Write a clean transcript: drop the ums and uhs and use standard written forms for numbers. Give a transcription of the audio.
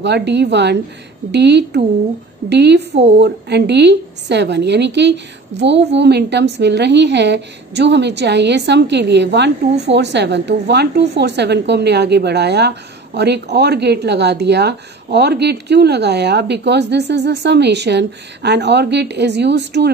D1, D2, D4 and D7, यानी कि वो मिनटर्म्स मिल रही हैं जो हमें चाहिए सम के लिए 1 2 4 7। तो 1 2 4 7 को हमने आगे बढ़ाया और एक और गेट लगा दिया। और गेट क्यों लगाया? Because this is a summation and OR gate is used to।